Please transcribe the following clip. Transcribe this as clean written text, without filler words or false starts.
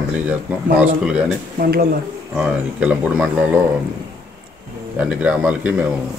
పంపిణీ చేస్తున్నాం. మాస్కులు కానీ మండలంలో ఈ కిర్లంపూడి మండలంలో అన్ని గ్రామాలకి మేము.